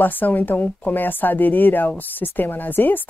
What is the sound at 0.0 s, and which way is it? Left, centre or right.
Speech, left.